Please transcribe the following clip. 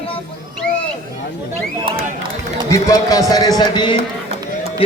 Deepak कासारेसाठी.